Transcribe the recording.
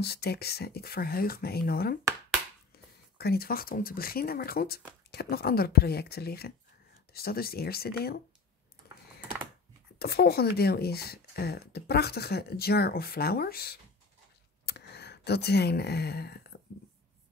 Teksten. Ik verheug me enorm. Ik kan niet wachten om te beginnen, maar goed, ik heb nog andere projecten liggen. Dus dat is het eerste deel. Het volgende deel is de prachtige Jar of Flowers. Dat zijn